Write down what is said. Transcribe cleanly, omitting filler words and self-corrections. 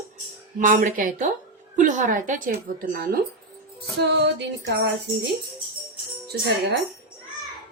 మామిడికాయతో పులిహోర అయితే చేయబోతున్నాను. సో దీనికి కావాల్సింది చూసారు కదా.